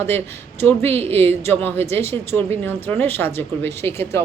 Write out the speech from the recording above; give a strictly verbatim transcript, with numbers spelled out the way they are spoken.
আমাদের চর্বি জমা হয়ে যায়, সেই চর্বি নিয়ন্ত্রণে সাহায্য করবে। সেই ক্ষেত্রে।